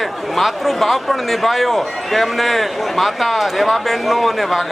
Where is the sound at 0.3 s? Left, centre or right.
Centre.